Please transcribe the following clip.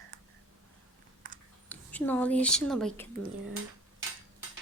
Şunun ağlayışına bakın ya.